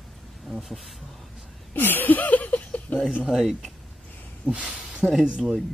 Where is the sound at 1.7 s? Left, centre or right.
Left.